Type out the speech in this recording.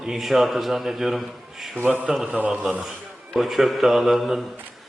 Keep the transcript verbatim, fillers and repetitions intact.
İnşaatı zannediyorum Şubat'ta mı tamamlanır? O çöp dağlarının